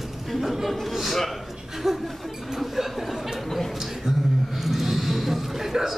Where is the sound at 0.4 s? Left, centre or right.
Centre.